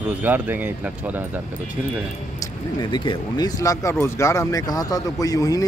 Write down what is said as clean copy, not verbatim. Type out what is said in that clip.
रोजगार देंगे 1,14,000 का, तो छीन रहे हैं। नहीं, देखिए 19 लाख का रोजगार हमने कहा था तो कोई यूं ही नहीं।